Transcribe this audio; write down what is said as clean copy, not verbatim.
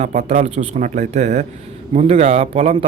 పత్రాలు చూసుకున్నట్లయితే ముందుగా పొలం.